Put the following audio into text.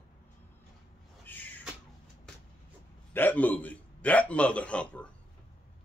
That movie, that mother humper.